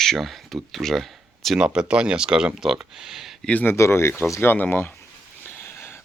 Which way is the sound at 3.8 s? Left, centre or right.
Left.